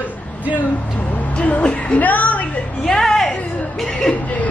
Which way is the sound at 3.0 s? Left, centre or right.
Centre.